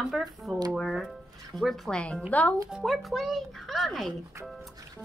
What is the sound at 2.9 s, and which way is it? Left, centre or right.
Speech, centre.